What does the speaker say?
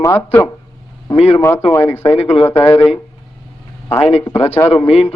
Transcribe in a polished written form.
మాత్రం మీరు మాత్రం ఆయనకి సైనికులుగా తయారై ఆయనకి ప్రచారం మీ ఇంట్లో.